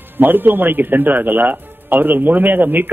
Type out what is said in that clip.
மருத்துவமனைக்கு சென்றார்களா, அவர்கள் முழுமையாக மீட்க